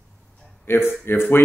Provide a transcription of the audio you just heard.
If we